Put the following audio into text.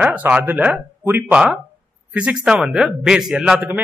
So அதுல குறிப்பா physics தான் வந்து பேஸ் எல்லாத்துக்குமே.